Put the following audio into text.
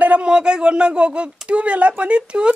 मकै गोड्न गएको त्यो बेला पनि त्यो।